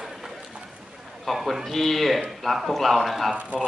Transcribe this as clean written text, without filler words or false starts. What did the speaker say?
ขอบคุณที่รักพวกเรานะครับพวก